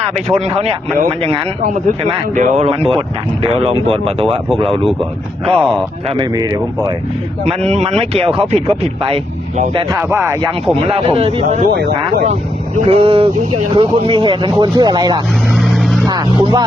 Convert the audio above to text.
ไปชนเขาเนี่ยมันอย่างนั้นใช่ไหม เดี๋ยวลอง มัน ตรวจ กดดัน เดี๋ยวลองตรวจปัสสาวะพวกเราดูก่อน ก็ ถ้าไม่มีเดี๋ยวผมปล่อย มันไม่เกี่ยวเขาผิดก็ผิดไป แต่ถ้าว่ายังผมแล้วผม ด้วย นะคือคุณมีเหตุอันควรเชื่ออะไรล่ะ คุณว่า